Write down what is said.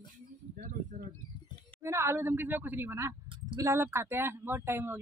मेरा आलू दम के सिवा कुछ नहीं बना, तो फिलहाल अब खाते हैं, बहुत टाइम हो गया।